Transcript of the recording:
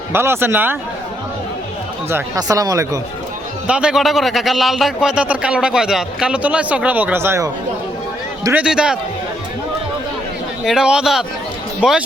ভালো আছেন না? যাক, আসসালামু আলাইকুম। দাঁতে কটা করে কাকা? লালটা কয় দাঁত আর কালোটা কয় দাঁত? কালো তোলায় চকরা বকরা, যাই হোক, দুটোই দুই দাঁত। এটা অদাঁত। বয়স?